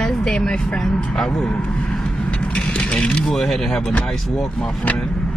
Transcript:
Nice day, my friend. I will. And you go ahead and have a nice walk, my friend.